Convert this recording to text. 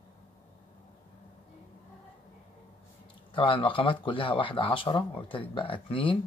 طبعا المقامات كلها 1 10، وبالتالي تبقى 2.